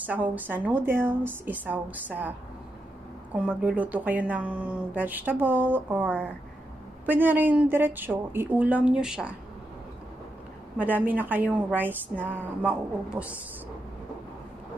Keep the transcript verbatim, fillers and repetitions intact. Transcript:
Isahog sa noodles, isahog sa kung magluluto kayo ng vegetable or pwede na rin diretso, iulam nyo siya. Madami na kayong rice na mauubos.